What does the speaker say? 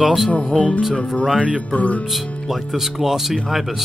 Also home to a variety of birds, like this glossy ibis.